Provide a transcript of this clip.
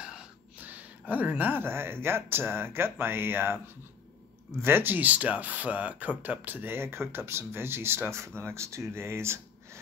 Other than that, I got my veggie stuff cooked up today. I cooked up some veggie stuff for the next 2 days.